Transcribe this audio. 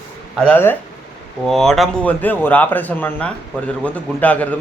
அதாவது உடம்பு வந்து ஒரு ஆப்ரேஷன் பண்ணால் ஒருத்தருக்கு வந்து குண்டாகிறதும்.